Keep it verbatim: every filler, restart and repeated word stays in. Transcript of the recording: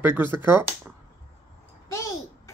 Big was the cut? Big.